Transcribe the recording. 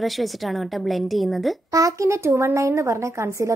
Brush വെച്ചിട്ടാണ് കേട്ടോ blend ചെയ്യുന്നത്. പാക്കിന്റെ 219 എന്ന് പറഞ്ഞ കൺസീലർ.